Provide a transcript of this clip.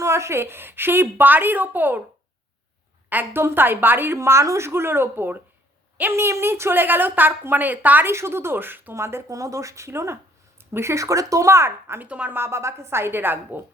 আসে সেই বাড়ির ওপর, একদম তাই, বাড়ির মানুষগুলোর ওপর। এমনি এমনি চলে গেল, তার মানে তারই শুধু দোষ, তোমাদের কোনো দোষ ছিল না। বিশেষ করে তোমার, আমি তোমার মা বাবাকে সাইডে রাখবো।